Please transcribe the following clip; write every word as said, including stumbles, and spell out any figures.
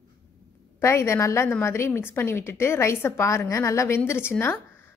இப்போ இதை நல்லா இந்த மாதிரி மிக்ஸ் பண்ணி விட்டுட்டு ரைஸை பாருங்கள், நல்லா வெந்துருச்சுன்னா.